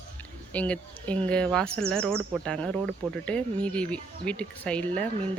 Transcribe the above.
எங்கள் வாசலில் ரோடு போட்டாங்க. ரோடு போட்டுட்டு மீதி வீட்டுக்கு சைடில் மீந்த.